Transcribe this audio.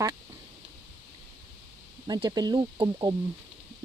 ฟัก มันจะเป็นลูกกลมๆ